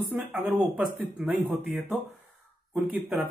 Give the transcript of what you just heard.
उसमें अगर वो उपस्थित नहीं होती है तो उनकी तरफ।